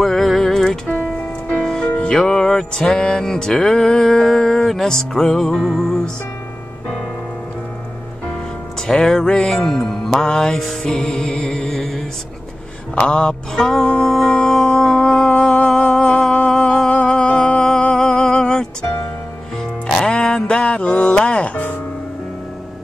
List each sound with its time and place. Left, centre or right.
0.0 s music: centre
9.1 s music: centre
10.6 s music: centre
10.9 s music: centre
12.9 s music: centre
13.6 s music: centre
15.0 s a sound: centre
15.2 s a sound: left
16.4 s humming: centre
20.1 s music: left